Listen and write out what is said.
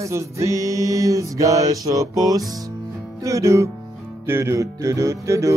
Uz dzīves gaišo pus. Tudu, tudu, tudu, tudu.